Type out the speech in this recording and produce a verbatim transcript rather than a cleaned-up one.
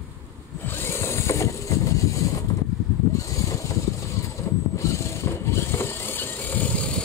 (no speech)